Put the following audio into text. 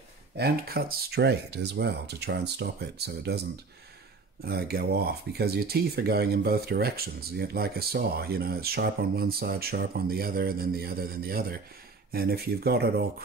And cut straight as well to try and stop it so it doesn't go off, because your teeth are going in both directions, like a saw, you know, it's sharp on one side, sharp on the other, then the other, then the other. And if you've got it all